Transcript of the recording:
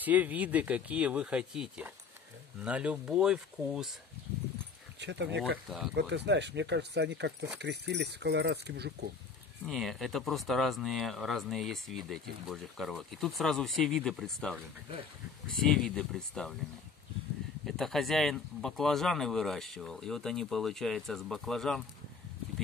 Все виды, какие вы хотите. На любой вкус. Что-то мне вот так вот. Ты знаешь, мне кажется, они как-то скрестились с колорадским жуком. Не, это просто разные есть виды этих божьих коровок. И тут сразу все виды представлены. Да. Все виды представлены. Это хозяин баклажаны выращивал. И вот они, получается, с баклажан.